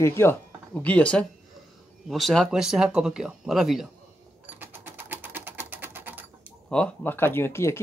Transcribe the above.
Aqui, ó, o guia, certo? Vou serrar com esse serra-copo aqui, ó. Maravilha. Ó, marcadinho aqui, aqui.